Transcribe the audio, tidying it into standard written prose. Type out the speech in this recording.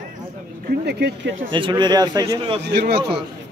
Kunda kechgacha. Necha pul beryapsiz, aka? 24.